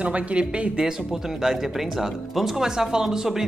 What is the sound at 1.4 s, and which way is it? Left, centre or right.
Speech, centre.